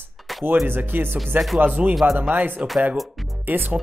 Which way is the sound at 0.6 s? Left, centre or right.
Right.